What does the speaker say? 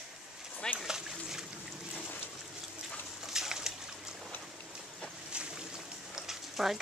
Migrate. Rug.